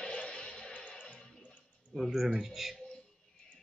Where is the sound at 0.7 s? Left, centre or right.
Left.